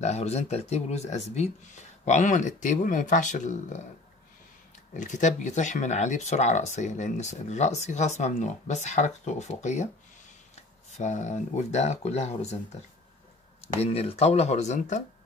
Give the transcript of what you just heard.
لا، horizontal table with a speed. وعموما ال table ما ينفعش الكتاب يطيح من عليه بسرعة رأسية، لأن الرأسي خلاص ممنوع، بس حركته أفقية، فنقول ده كلها horizontal لأن الطاولة horizontal.